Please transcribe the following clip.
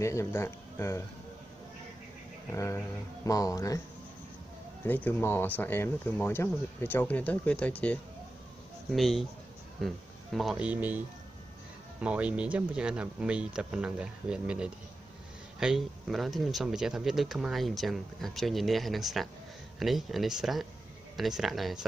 ខ្ញុំដាក់អឺមកណានេះគឺមកអក្សរ M គឺមកអញ្ចឹងវាចូលគ្នាទៅគឺទៅជាមីមកអ៊ីមីមកអ៊ីមីអញ្ចឹងយើងអានថាមីតែប៉ុណ្្នឹងដែរវាអត់មានអីទេហើយម្ដងទៀតខ្ញុំសូមបញ្ជាក់ថាវាដូចខ្មែរអញ្ចឹងអាព្យញ្ជនៈហើយនិងស្រៈអានេះស្រៈអានេះស្រៈដែរ។